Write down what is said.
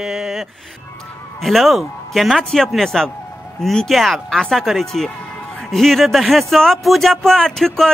Hello, केना छी अपने सब? नीके हैब आशा करै छी। हृदय सँ पूजा पाठ।